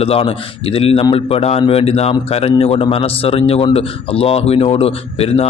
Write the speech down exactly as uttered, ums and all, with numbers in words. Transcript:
താണ്. ഇതിൽ നമ്മൾ പെടാൻ വേണ്ടി നാം കരഞ്ഞുകൊണ്ട് മനസ്സറിഞ്ഞുകൊണ്ട് അള്ളാഹുവിനോട് പെരുന്നാൾ.